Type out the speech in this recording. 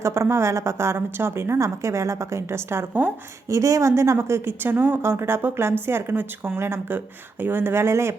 அதுக்கப்புறமா வேலை பார்க்க ஆரம்பித்தோம் அப்படின்னா நமக்கே வேலை பார்க்க இன்ட்ரெஸ்ட்டாக இருக்கும். இதே வந்து நமக்கு கிச்சனும் கவுண்டர் டாப்பும் கிளம்ஸியாக இருக்குன்னு வச்சுக்கோங்களேன், நமக்கு ஐயோ இந்த வேலையெல்லாம்.